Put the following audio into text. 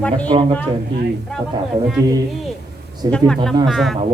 นักร้องรับเชิญที่ประกาศไปเมื่อกี้ ศิลปินพันหน้าสร้างมหา